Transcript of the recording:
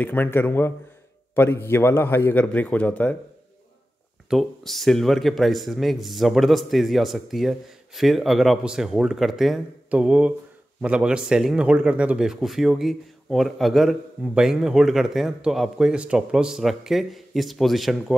Recommend करूँगा। पर ये वाला हाई अगर ब्रेक हो जाता है तो सिल्वर के प्राइसेस में एक ज़बरदस्त तेज़ी आ सकती है। फिर अगर आप उसे होल्ड करते हैं तो वो मतलब अगर सेलिंग में होल्ड करते हैं तो बेवकूफ़ी होगी, और अगर बाइंग में होल्ड करते हैं तो आपको एक स्टॉप लॉस रख के इस पोजीशन को।